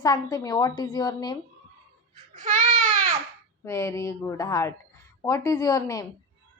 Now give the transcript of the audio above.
सांगते मी. What is your name? Heart. Very good, heart. What is your name?